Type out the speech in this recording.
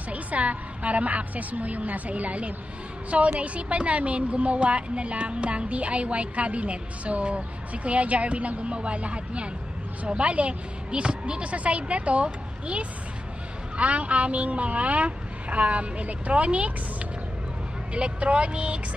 Isa-isa para ma-access mo yung nasa ilalim. So, naisipan namin gumawa na lang ng DIY cabinet. So, si Kuya Jarwin ang gumawa lahat niyan. So, bale, dito sa side na to is ang aming mga electronics.